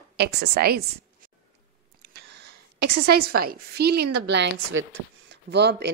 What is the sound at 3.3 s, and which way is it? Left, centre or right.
A woman's voice, right.